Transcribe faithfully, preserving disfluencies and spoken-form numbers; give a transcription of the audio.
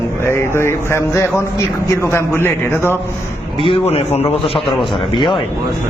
এই তো এই ফ্যাম যে এখন কি কিরকম ফ্যাম করলে এটা এটা তো বিয়ে হইব না পনেরো বছর সতেরো বছরে বিয়ে হয়।